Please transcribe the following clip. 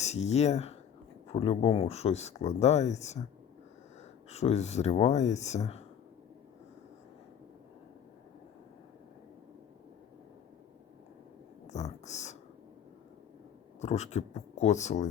Є, по-любому щось складається, щось взривається. Так. Трошки покоцали.